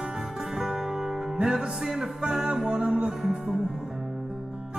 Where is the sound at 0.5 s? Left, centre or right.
Centre.